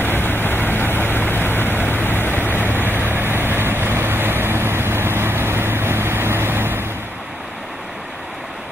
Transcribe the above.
(no speech)